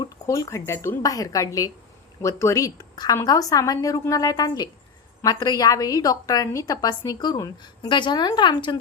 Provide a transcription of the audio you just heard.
खोल खड्ड्यातून बाहेर काढले व त्वरित खामगाव सामान्य रुग्णालयात आणले. मात्र यावेळी डॉक्टरांनी तपासणी करून गजानन रामचंद्र.